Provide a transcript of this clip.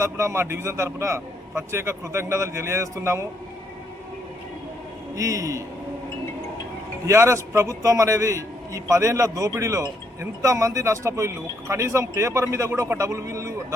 తరపున, మా డివిజన్ తరపున ప్రత్యేక కృతజ్ఞతలు తెలియజేస్తున్నాము. ఈ టీఆర్ఎస్ ప్రభుత్వం అనేది ఈ 10 ఏళ్ల దోపిడీలో ఎంతమంది నష్టపోయిళ్ళు. కనీసం పేపర్ మీద కూడా ఒక డబుల్